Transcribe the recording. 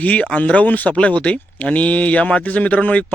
ही आंध्राहून supply होते आणि या मातीचं मित्रांनो एक.